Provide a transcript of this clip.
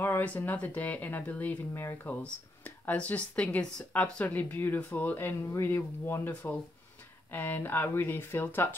Tomorrow is another day and I believe in miracles. I just think it's absolutely beautiful and really wonderful, and I really feel touched.